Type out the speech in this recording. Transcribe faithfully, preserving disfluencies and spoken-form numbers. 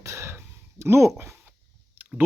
Ну,